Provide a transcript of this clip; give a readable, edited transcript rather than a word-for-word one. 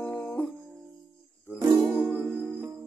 Dolor.